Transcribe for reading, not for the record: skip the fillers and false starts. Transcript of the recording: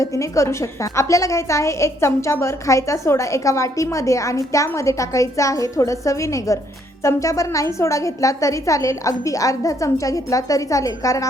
पद्धतीने करू शकता. आपल्याला घ्यायचा आहे एक चमचाभर खायचा सोडा एका वाटीमध्ये आणि त्यामध्ये टाकायचं आहे थोडंसं विनेगर. चमचाभर नाही सोडा घेतला तरी चालेल, अगदी अर्धा चमचा घेतला तरी चालेल, कारण.